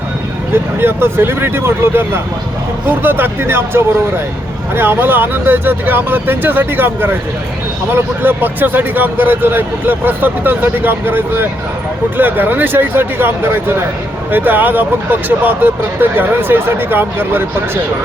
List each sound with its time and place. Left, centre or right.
0.5 s speech: right